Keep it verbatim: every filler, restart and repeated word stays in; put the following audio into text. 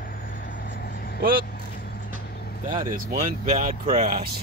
Whoop! That is one bad crash.